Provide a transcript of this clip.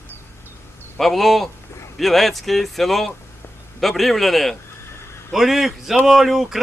Павло Білецький, село Добрівляни. Поліг за волю.